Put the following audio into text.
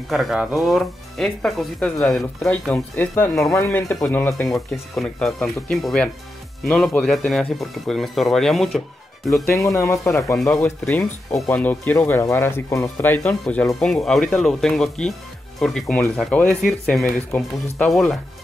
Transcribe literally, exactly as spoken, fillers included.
Un cargador. Esta cosita es la de los Tritons. Esta normalmente pues no la tengo aquí así conectada tanto tiempo. Vean, no lo podría tener así porque pues me estorbaría mucho. Lo tengo nada más para cuando hago streams o cuando quiero grabar así con los Triton, pues ya lo pongo. Ahorita lo tengo aquí porque, como les acabo de decir, se me descompuso esta bola.